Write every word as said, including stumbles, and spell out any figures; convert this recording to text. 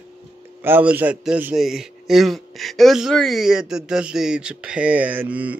I was at Disney. It, it was really at the Disney Japan.